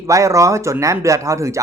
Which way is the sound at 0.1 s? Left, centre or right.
Right.